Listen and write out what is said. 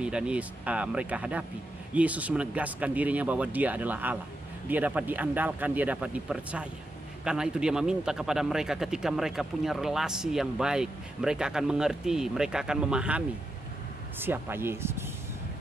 Dan mereka hadapi, Yesus menegaskan dirinya bahwa Dia adalah Allah. Dia dapat diandalkan, Dia dapat dipercaya. Karena itu Dia meminta kepada mereka ketika mereka punya relasi yang baik, mereka akan mengerti, mereka akan memahami siapa Yesus.